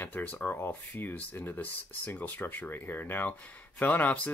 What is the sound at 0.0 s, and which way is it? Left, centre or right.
Speech, left.